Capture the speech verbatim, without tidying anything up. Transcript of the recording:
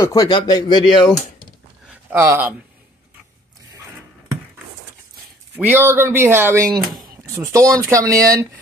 A quick update video. Um, we are gonna be having some storms coming in.